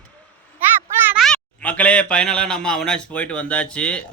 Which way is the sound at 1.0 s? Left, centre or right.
Centre.